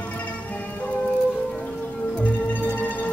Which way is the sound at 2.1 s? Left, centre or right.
Left.